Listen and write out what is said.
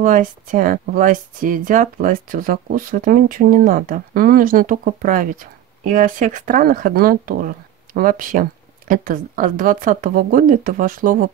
Власти, власти едят, властью закусывают. Ему ничего не надо. Ему нужно только править. И во всех странах одно и то же. Вообще. Это с 2020 года это вошло в